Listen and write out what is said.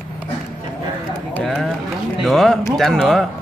Dạ. Nữa, chanh nữa.